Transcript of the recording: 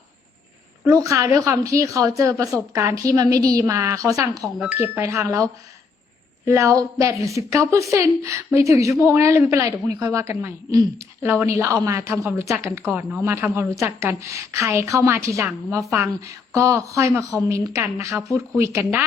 ลูกค้าด้วยความที่เขาเจอประสบการณ์ที่มันไม่ดีมา เขาสั่งของแบบเก็บปลายทางแล้ว แล้วแบตเหลือ19%ไม่ถึงชั่วโมงแน่เลยไม่เป็นไรเดี๋ยวพรุ่งนี้ค่อยว่ากันใหม่ เราวันนี้เราเอามาทำความรู้จักกันก่อนเนาะมาทำความรู้จักกัน ใครเข้ามาทีหลังมาฟังก็ค่อยมาคอมเมนต์กันนะคะ พูดคุยกันได้